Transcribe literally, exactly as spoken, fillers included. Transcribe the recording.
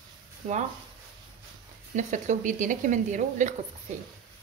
و نفتلوه بيدينا كيما نديرو للكسكسي.